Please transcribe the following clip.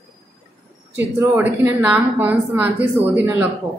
ચિત્રો ઓળખીને નામ કૌંસમાંથી શોધીને લખો.